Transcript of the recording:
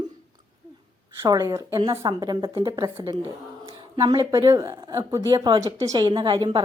ഷോളയൂർ എന്ന സംരംഭത്തിന്റെ പ്രസിഡന്റ്. നമ്മളിപ്പോൾ ഒരു പുതിയ പ്രോജക്റ്റ് ചെയ്യുന്ന കാര്യം.